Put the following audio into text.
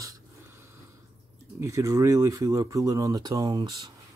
You could really feel her pulling on the tongs.